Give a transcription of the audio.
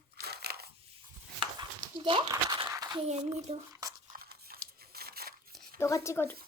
이제 저희 언니도 너가 찍어줘.